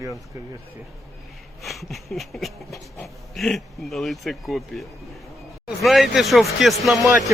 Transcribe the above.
Італійська версія. На лице копія. Знаєте, що в тісноматі?